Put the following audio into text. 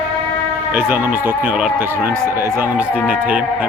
Ezanımız da okunuyor arkadaşlar. Hem sizlere ezanımızı dinleteyim hem